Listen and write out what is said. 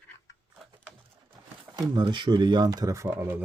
Bunları şöyle yan tarafa alalım.